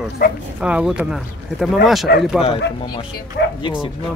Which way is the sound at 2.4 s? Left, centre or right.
Left.